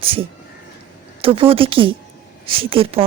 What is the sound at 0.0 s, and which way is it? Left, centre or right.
Speech, right.